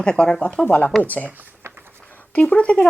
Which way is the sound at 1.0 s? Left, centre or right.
Left.